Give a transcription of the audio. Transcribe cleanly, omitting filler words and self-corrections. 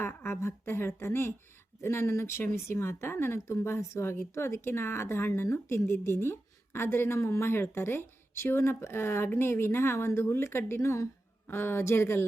ಆ ಭಕ್ತ ಹೇಳ್ತಾನೆ, ನನ್ನನ್ನು ಕ್ಷಮಿಸಿ ಮಾತಾ, ನನಗೆ ತುಂಬ ಹಸುವಾಗಿತ್ತು, ಅದಕ್ಕೆ ನಾ ಅದು ಹಣ್ಣನ್ನು ತಿಂದಿದ್ದೀನಿ. ಆದರೆ ನಮ್ಮಮ್ಮ ಹೇಳ್ತಾರೆ, ಶಿವನ ಆಜ್ಞೆ ವಿನಃ ಒಂದು ಹುಲ್ಲು ಕಡ್ಡಿನೂ ಜರುಗಲ್ಲ.